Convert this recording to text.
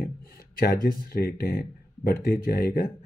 Charges rate हैं बढ़ते जाएगा।